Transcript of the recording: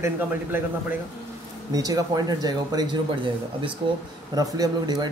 10 का मल्टीप्लाई करना पड़ेगा, नीचे का पॉइंट हट जाएगा, ऊपर एक जीरो बढ़ जाएगा। अब इसको रफली हम लोग डिवाइड।